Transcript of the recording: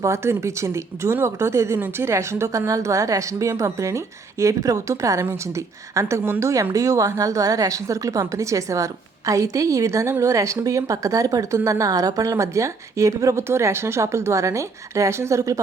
వార్త వినిపించింది. జూన్ 1వ తేదీ నుంచి రేషన్ దుకాణాల ద్వారా రేషన్ బియ్యం పంపిణీని ఏపీ ప్రభుత్వం ప్రారంభించింది. అంతకుముందు ఎండీయూ వాహనాల ద్వారా రేషన్ సరుకులు పంపిణీ చేసేవారు. అయితే ఈ విధానంలో రేషన్ బియ్యం పక్కదారి పడుతుందన్న ఆరోపణల మధ్య ఏపీ ప్రభుత్వం రేషన్ షాపుల ద్వారానే రేషన్ సరుకులు.